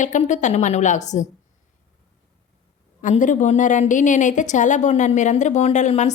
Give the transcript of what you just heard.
Welcome to Tanu Manu vlogs. అందరూ బాగున్నారండి? నేనైతే చాలా బాగున్నాను. మీరందరూ బాగుండాలని.